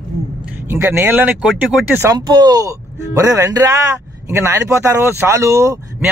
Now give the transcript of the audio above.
ఇంకా నీళ్ళని కొట్టి కొట్టి సంపు. ఒరే రండిరా, ఇంకా నానిపోతారు చాలు. మీ.